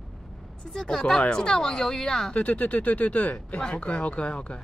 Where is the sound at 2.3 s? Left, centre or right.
Left.